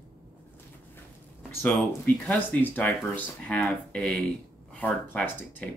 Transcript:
So because these diapers have a hard plastic tape